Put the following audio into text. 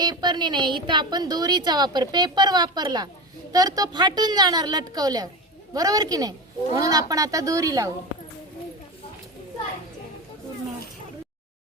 पेपरने नाही, इथं आपण दोरीचा वापर. पेपर वापरला तर तो फाटून जाणार लटकवल्यावर, बरोबर की नाही? म्हणून आपण आता दोरी लावू.